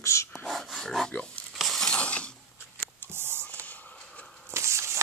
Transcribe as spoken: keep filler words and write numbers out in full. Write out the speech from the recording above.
There you go.